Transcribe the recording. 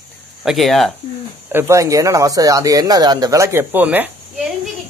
ஓகேயா? இப்போ இங்கே என்னென்ன வசதி, அது என்ன, அந்த விளக்கு எப்போவுமே எரிஞ்சுக்கிட்டே.